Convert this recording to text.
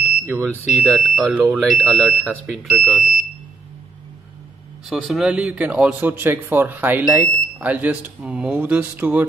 You will see that a low light alert has been triggered. So similarly, you can also check for highlight. I'll just move this towards